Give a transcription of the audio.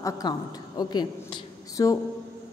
Account. Okay, so.